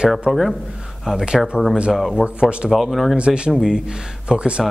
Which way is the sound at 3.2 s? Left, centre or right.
Right.